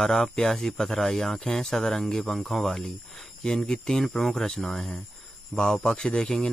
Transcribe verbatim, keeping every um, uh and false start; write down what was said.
प्यासी पथराई आंखें, सतरंगी पंखों वाली, ये इनकी तीन प्रमुख रचनाएं हैं। भाव पक्ष देखेंगे।